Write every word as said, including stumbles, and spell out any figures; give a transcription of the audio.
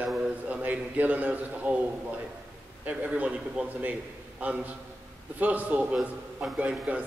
There was um, Aidan Gillen, there was just a whole, like, everyone you could want to meet. And the first thought was, I'm going to go and